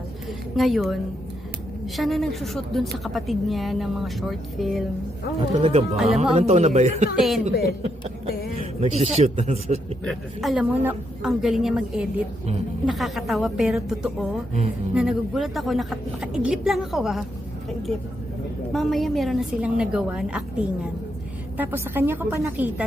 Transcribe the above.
Ngayon, siya na nagsushoot dun sa kapatid niya ng mga short film. Ah, talaga ba? Ilang Alam mo, ang taon na ba yan? 10. Nagsishoot na sa Alam mo na ang galing niya mag-edit. Nakakatawa pero totoo. Na nagugulat ako, nakaidlip lang ako ah. Nakaidlip. Mamaya meron na silang nagawa na aktingan. Tapos sa kanya ko pa nakita.